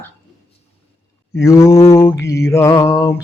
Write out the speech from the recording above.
Yogi Ram.